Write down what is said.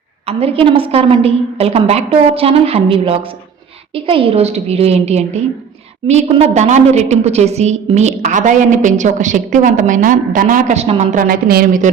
అందరికీ నమస్కారం అండి. Welcome back to our channel Hanvi vlogs. ఇక ఈరోజు వీడియో ఏంటి అంటే, మీకున్న ధనాన్ని రెట్టింపు చేసి మీ ఆదాయాన్ని పెంచే ఒక శక్తివంతమైన ధనాకర్షణ మంత్రాన్ని అయితే నేను మీతో